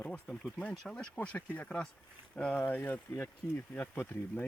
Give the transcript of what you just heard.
Ростом тут менше, але ж кошики якраз які як потрібно.